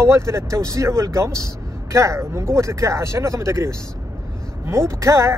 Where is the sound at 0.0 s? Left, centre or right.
Right.